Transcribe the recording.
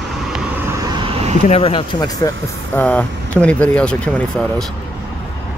You can never have too many videos or too many photos.